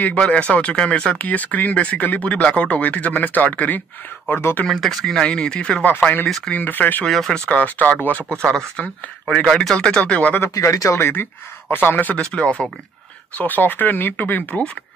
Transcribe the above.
एक बार ऐसा हो चुका है मेरे साथ कि ये स्क्रीन बेसिकली पूरी ब्लैकआउट हो गई थी जब मैंने स्टार्ट करी और 2-3 मिनट तक स्क्रीन आई नहीं थी। फिर finally screen refresh हुई और फिर स्टार्ट हुआ सब कुछ, सारा सिस्टम। और ये गाड़ी चलते चलते हुआ था जबकि गाड़ी चल रही थी और सामने से डिस्प्ले ऑफ हो गई। So software need to be improved.